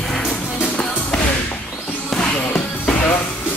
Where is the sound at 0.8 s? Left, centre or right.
Left.